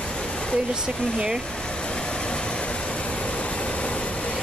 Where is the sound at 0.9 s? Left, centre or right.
Left.